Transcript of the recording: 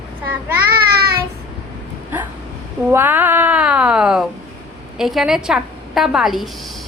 Surprise! Wow, এখানে চারটা বালিশ।